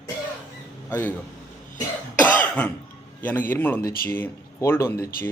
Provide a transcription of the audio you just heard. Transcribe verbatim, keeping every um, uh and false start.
ஐயோ, எனக்கு இருமல் வந்துச்சு, கோல்டு வந்துச்சு.